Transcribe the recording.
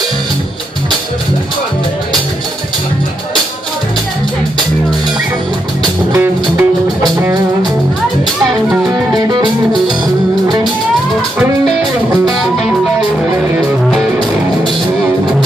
(no speech)